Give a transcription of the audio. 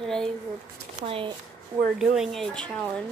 Today we're doing a challenge.